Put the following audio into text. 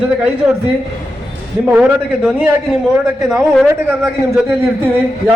ಜೊತೆ ಕೈ ಜೋಡಿಸಿ, ನಿಮ್ಮ ಹೋರಾಟಕ್ಕೆ ಧ್ವನಿಯಾಗಿ, ನಿಮ್ಮ ಹೋರಾಟಕ್ಕೆ ನಾವು ಹೋರಾಟಗಾರರಾಗಿ ನಿಮ್ಮ ಜೊತೆಯಲ್ಲಿ ಇರ್ತೀವಿ.